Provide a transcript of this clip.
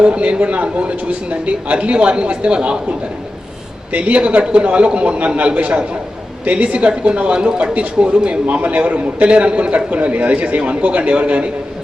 వరకు నేను కూడా నా అనుభవంలో చూసిందండి, అర్లీ వార్నింగ్ ఇస్తే వాళ్ళు ఆపుకుంటారండి. తెలియక కట్టుకున్న వాళ్ళు ఒక 40%, తెలిసి కట్టుకున్న వాళ్ళు పట్టించుకోరు, మేము మమ్మల్ని ఎవరు ముట్టలేరు అనుకుని కట్టుకున్న వాళ్ళు, దయచేసి ఏం అనుకోకండి ఎవరు కానీ.